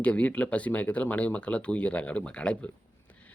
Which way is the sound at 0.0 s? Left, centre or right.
Centre.